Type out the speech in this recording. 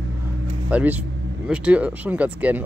Weil ich möchte schon ganz gern.